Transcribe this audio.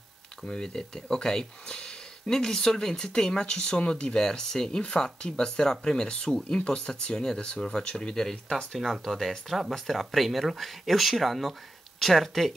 come vedete, ok? Nelle dissolvenze tema ci sono diverse, infatti basterà premere su impostazioni, adesso ve lo faccio rivedere il tasto in alto a destra, basterà premerlo e usciranno certe